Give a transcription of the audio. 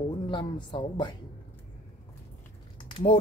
4 5 6 7. 1.